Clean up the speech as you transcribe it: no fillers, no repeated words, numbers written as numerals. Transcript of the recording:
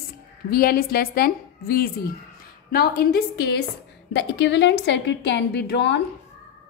VL is less than VZ. Now in this case, the equivalent circuit can be drawn.